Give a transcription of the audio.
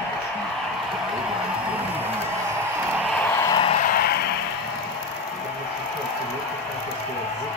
Drei bleiben für uns. Damit schaffen wir uns die Möglichkeit, dass wir